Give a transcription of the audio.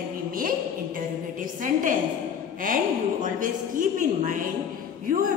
We make interrogative sentence, and you always keep in mind you have.